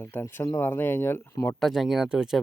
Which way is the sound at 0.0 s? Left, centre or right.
Left.